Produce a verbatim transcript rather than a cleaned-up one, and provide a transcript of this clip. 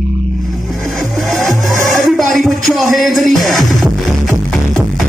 Everybody put your hands in the air.